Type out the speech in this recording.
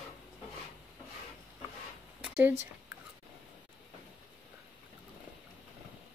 Sausage.